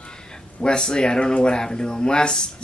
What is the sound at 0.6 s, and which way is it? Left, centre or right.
Speech, left.